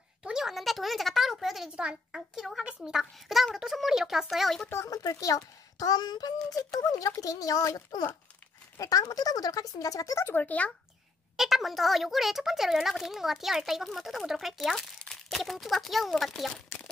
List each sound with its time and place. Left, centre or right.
0.2 s speech: centre
4.8 s a child's voice: left
10.2 s speech: left
11.3 s speech: centre